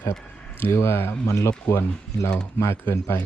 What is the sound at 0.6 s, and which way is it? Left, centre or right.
Speech, left.